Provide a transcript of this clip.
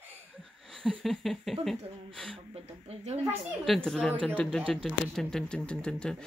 Dun, dun, dun, dun, dun, dun, dun, dun, dun, dun, dun, dun, dun, dun.